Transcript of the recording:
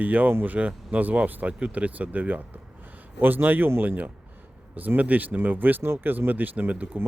Я вам вже назвав статтю 39. Ознайомлення з медичними висновками, з медичними документами.